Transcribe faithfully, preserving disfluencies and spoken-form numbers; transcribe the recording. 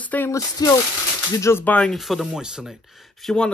Stainless steel, you're just buying it for the moissanite. If you want